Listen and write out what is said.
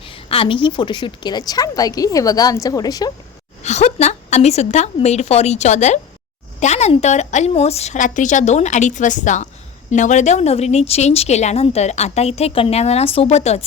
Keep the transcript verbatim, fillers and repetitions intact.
आम्हीही फोटोशूट केलं छानपैकी. हे बघा आमचं फोटोशूट. आहोत ना आम्ही सुद्धा made for each other. त्यानंतर ऑलमोस्ट रात्रीच्या दोन अडीच वाजता नवरदेव नवरीने चेंज केल्यानंतर आता इथे कन्यादानासोबतच.